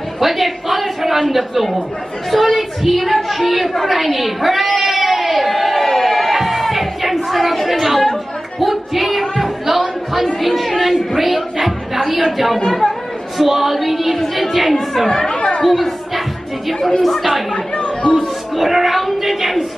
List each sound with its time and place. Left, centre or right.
0.2 s a sound: centre
1.3 s speech: centre
3.3 s a sound: centre
7.6 s chatter: centre
8.5 s music: centre
9.4 s a sound: centre
13.4 s speech: centre
15.0 s speech: left
15.6 s speech: centre
17.0 s speech: centre
17.7 s chatter: left
18.6 s a sound: centre